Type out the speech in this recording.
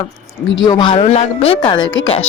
Video ভালো লাগবে তাদেরকে ক্যাশ।